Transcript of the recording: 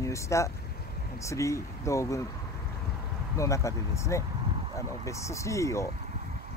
入した釣り道具の中でですね、ベスト3を。